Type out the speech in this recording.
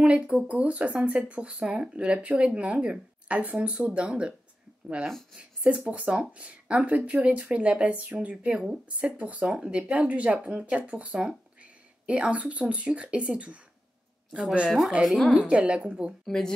Lait de coco, 67%, de la purée de mangue, Alphonso d'Inde, voilà, 16%, un peu de purée de fruits de la passion du Pérou, 7%, des perles du Japon, 4%, et un soupçon de sucre, et c'est tout. Franchement, elle est nickel la compo. Mais dis